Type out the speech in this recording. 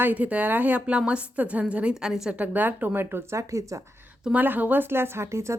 इथे तयार आहे आपला मस्त झणझणीत आणि चटकदार टोमॅटोचा ठेचा. तुम्हाला हवं असल्यास हा ठेचा.